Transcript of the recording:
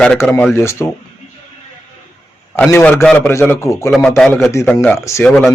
కార్యక్రమాలు చేస్తూ అన్ని వర్గాల ప్రజలకు కుల మతాలకు అతీతంగా సేవలు.